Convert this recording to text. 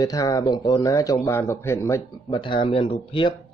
ថាបងប្អូនណាចង់បានប្រភេទម៉េចបើថាមានរូបភាព។